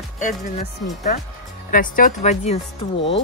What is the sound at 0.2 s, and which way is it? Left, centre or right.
Speech, left.